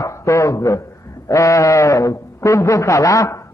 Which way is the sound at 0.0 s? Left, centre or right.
Left.